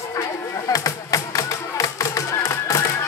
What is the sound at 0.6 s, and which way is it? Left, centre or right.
Music, left.